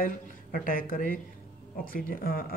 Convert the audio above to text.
Attack करे oxygen.